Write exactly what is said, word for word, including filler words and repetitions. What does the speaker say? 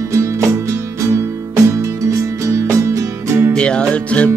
Der alte